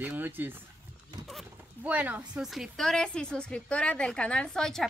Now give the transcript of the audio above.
Sí, muchis. Bueno, suscriptores y suscriptoras del canal Soy.